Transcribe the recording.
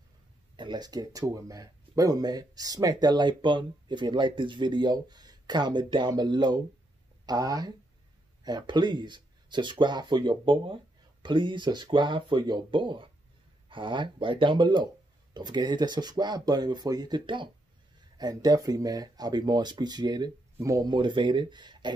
And let's get to it, man. But anyway, man, smack that like button if you like this video. Comment down below. Alright? And please subscribe for your boy. Please subscribe for your boy. Alright? Right down below. Don't forget to hit that subscribe button before you hit the door. And definitely, man, I'll be more appreciated, more motivated, and